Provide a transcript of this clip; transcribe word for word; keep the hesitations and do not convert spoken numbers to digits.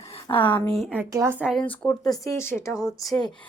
আমি class arrange করতেছি, সেটা হচ্ছে।